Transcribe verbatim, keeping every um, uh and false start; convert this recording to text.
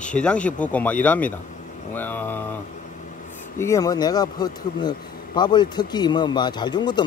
세 장씩 붙고 막 이랍니다. 와, 이게 뭐 내가 밥을 특히 뭐 잘 준 것도.